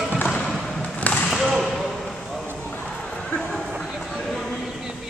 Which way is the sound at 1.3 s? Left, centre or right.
Centre.